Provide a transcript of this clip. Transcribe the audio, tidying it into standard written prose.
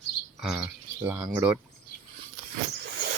ล้างรถ